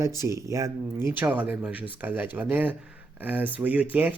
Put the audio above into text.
Молодці, я нічого не можу сказати. Вони свою техніку.